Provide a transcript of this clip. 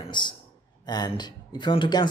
And if you want to cancel